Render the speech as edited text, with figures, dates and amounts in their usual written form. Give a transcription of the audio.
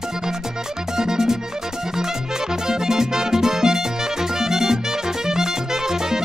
(no speech)